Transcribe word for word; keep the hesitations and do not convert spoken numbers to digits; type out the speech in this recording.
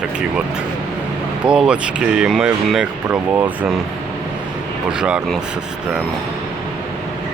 Такі от полочки, і ми в них провозимо пожарну систему.